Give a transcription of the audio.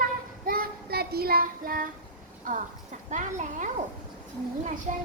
ลาลาดีลาลา ออกจากบ้านแล้ว ทีนี้มาช่วย